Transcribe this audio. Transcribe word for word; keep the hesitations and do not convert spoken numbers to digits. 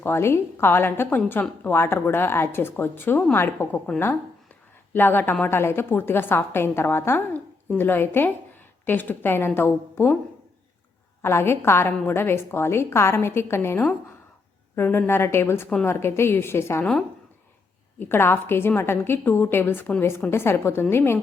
కావాలి. కావాలంటే కొంచెం వాటర్ కూడా యాడ్ చేసుకోవచ్చు మాడిపోకోకుండా. ఇలాగా టమాటాలు అయితే పూర్తిగా సాఫ్ట్ అయిన తర్వాత ఇందులో అయితే టేస్ట్కి తగినంత ఉప్పు, అలాగే కారం కూడా వేసుకోవాలి. కారం అయితే ఇక్కడ నేను రెండున్నర టేబుల్ స్పూన్ వరకు అయితే యూజ్ చేశాను. ఇక్కడ half KG మటన్కి two table spoon వేసుకుంటే సరిపోతుంది. మేము.